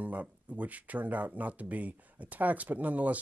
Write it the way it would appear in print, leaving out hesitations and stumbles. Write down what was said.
Which turned out not to be a tax, but nonetheless.